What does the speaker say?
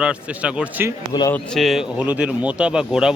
চেষ্টা করছি। এগুলো হচ্ছে হলুদের মোতা বা গোড়া।